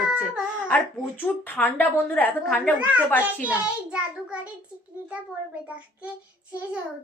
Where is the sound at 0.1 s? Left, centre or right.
Centre.